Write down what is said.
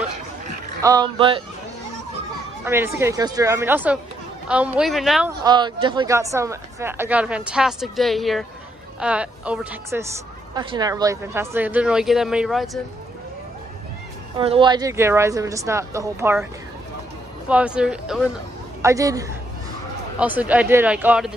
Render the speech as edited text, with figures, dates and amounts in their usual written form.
But I mean, it's a kiddie coaster. I mean, also, leaving now, definitely got some. I got a fantastic day here at Over Texas. Actually, not really fantastic. I didn't really get that many rides in. Or, well, I did get rides in, but just not the whole park. But obviously, when I did, also, I did like all the